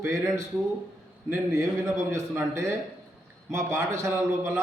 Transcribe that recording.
పేరెంట్స్కు నేను ఏం విన్నపం చేస్తున్నా అంటే, మా పాఠశాల లోపల.